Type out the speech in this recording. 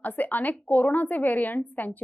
असे अनेक कोरोनाचे व्हेरियंट्स त्यांची.